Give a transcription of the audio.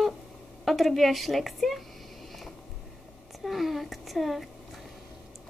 Odrobiłaś lekcję? Tak, tak.